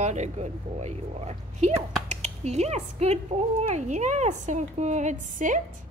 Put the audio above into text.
What a good boy you are. Heel. Yes, good boy. Yes, so good. Sit.